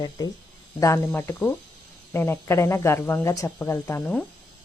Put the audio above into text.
దాన్ని మటుకు నేను ఎక్కడైనా గర్వంగా చెప్పగలుగుతాను.